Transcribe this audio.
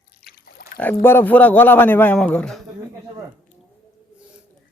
একবারে পুরা গলা পানি ভাই আমার ঘর।